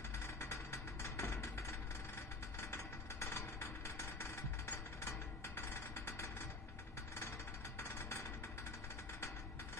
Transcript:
(no speech)